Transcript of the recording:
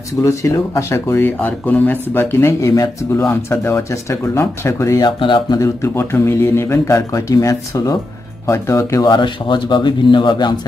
ম্যাথসগুলো ছিল। আশা করি আর কোনো ম্যাথস বাকি নেই। এই ম্যাথসগুলো আনসার দেওয়ার চেষ্টা করলাম। আশা করি আপনারা আপনাদের উত্তরপত্র মিলিয়ে নেবেন কার কয়টি ম্যাথস হলো। হয়তো কেউ আরো সহজভাবে ভিন্নভাবে আনসার।